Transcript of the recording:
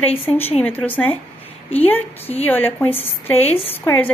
3 centímetros, né? E aqui, olha, com esses três squares.